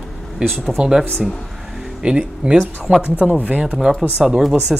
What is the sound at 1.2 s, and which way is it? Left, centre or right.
Speech, centre.